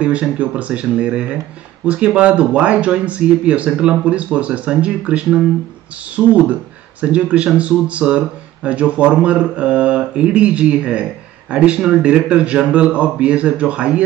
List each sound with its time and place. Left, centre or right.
0.0 s speech: centre